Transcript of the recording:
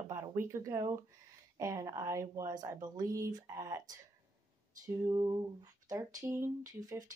About a week ago, and I was, I believe, at 213, 215.